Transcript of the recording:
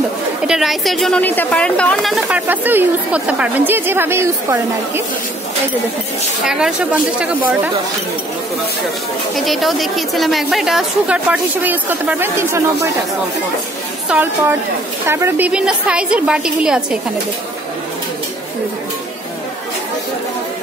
এটা রাইসের জন্য নিতে পারেন বা অন্যান্য পারপাসেও ইউজ করতে পারবেন, যে যেভাবে ইউজ করেন আর কি। এই যে দেখুন 1150 টাকা বড়টা। এটাও দেখিয়েছিলাম একবার, এটা সুগার পট হিসেবে ইউজ করতে পারবেন, 390 টাকা। সল্ট পট, তারপরে বিভিন্ন সাইজের বাটিগুলি আছে এখানে দেখুন।